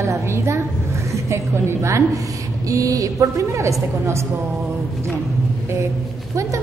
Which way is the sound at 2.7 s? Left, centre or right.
Right.